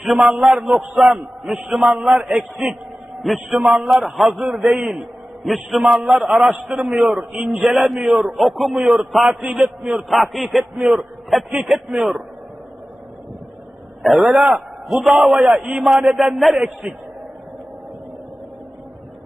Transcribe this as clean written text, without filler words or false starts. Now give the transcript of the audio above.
Müslümanlar noksan, Müslümanlar eksik, Müslümanlar hazır değil, Müslümanlar araştırmıyor, incelemiyor, okumuyor, takip etmiyor, tahkik etmiyor, tetkik etmiyor. Evvela bu davaya iman edenler eksik.